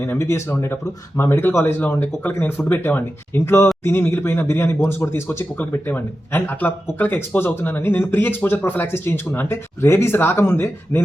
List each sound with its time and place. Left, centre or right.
0.0 s speech: left